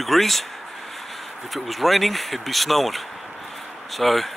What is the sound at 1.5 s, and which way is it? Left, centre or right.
Speech, centre.